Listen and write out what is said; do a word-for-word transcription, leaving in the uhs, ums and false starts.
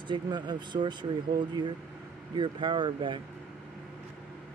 Stigma of sorcery hold your, your power back.